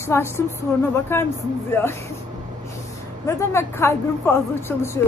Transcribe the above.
Karşılaştığım soruna bakar mısınız ya? Ne demek kalbim fazla çalışıyor?